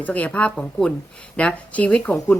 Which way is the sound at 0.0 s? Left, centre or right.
Centre.